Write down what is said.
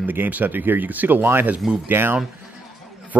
The game center here. You can see the line has moved down.